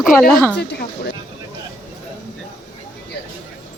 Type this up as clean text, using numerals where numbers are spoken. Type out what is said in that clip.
কলা। ঠাকুরের।